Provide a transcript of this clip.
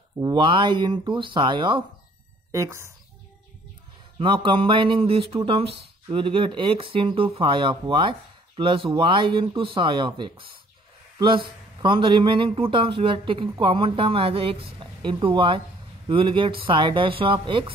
Y into psi of x. Now combining these two terms, you will get x into phi of y plus y into psi of x, plus from the remaining two terms we are taking common term as x into y, we will get psi dash of x.